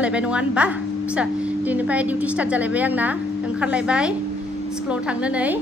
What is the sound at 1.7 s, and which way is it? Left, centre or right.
A woman's voice, centre.